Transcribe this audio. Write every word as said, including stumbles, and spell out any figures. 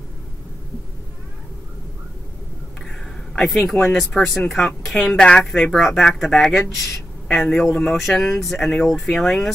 I think when this person com- came back, they brought back the baggage and the old emotions and the old feelings.